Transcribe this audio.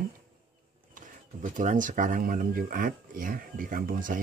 Kebetulan sekarang malam Jumat ya, di kampung saya.